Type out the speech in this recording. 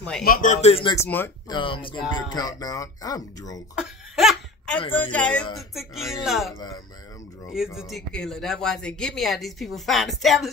My birthday's next month. It's gonna be a countdown. I'm drunk. I told y'all it's the tequila. I ain't lie, man. I'm drunk. It's the tequila. That's why I said, get me out of these people fine establishments.